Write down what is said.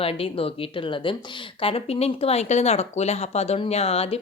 വേണ്ടി നോക്കിയിട്ടുള്ളത്. കാരണം പിന്നെ എനിക്ക് വാങ്ങിക്കൽ നടക്കൂല. അപ്പോൾ അതുകൊണ്ട് ഞാൻ ആദ്യം.